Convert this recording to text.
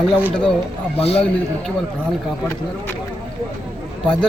బంగ్లా ఉంటుందో ఆ బంగ్లాల మీద కురికి వాళ్ళ ప్రాణాలు కాపాడుతున్నారు.